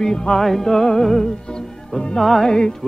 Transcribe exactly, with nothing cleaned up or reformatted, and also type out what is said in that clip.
Behind us, the night.